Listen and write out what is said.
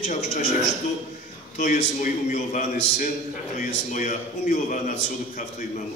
W czasie chrztu: to jest mój umiłowany syn, to jest moja umiłowana córka, w której mam